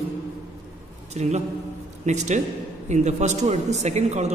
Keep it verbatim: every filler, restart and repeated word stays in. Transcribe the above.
சரிங்களா? நெக்ஸ்ட்டு இந்த first row எடுத்து செகண்ட் காலத்தோட.